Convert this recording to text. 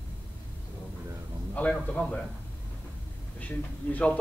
Alleen op de randen, hè? Dus je zal